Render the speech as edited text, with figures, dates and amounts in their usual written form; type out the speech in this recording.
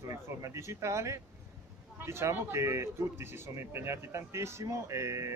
In forma digitale. Diciamo che tutti si sono impegnati tantissimo e